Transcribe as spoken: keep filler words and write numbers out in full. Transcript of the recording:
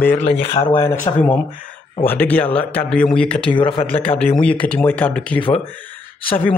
Meilleur la ñuy xaar, waaye nag Xavi moom, wax dëgg Yàlla, kàddu yi mu yëkkati yu rafet la, kàddu yi mu yëkkati mooy kàddu kilifa. Xavi.